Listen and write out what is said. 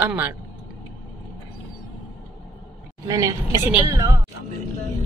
Amar. Mana? Kat sini.